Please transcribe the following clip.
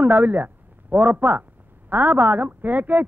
ഉണ്ടാവില്ല, ഉറപ്പാ. ആ ഭാഗം KK.